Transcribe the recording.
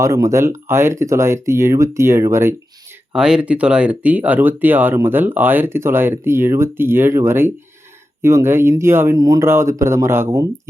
முதல் 1977 வரை. 1966 முதல் 1977 வரை இவங்க இந்தியாவின் மூன்றாவது பிரதமராகவும்.